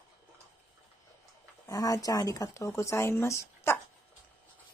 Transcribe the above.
はーちゃん、ありがとうございました。